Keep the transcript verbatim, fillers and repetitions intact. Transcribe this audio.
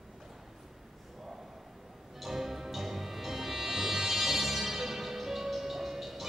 (no speech)